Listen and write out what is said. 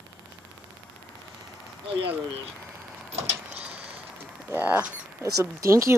Oh yeah, there it is. Yeah, it's a dinky.